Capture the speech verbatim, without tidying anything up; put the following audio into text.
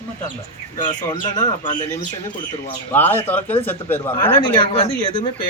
மாட்டாங்க. நான் சொன்னேன்னா அப்ப அந்த நிமிஷமே கொடுத்துருவாங்க. வாயை திறக்கிறது செத்து போயிருவாங்க. ஆனா நீங்க அங்க வந்து எதுவுமே.